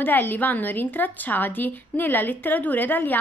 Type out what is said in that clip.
Modelli vanno rintracciati nella letteratura italiana.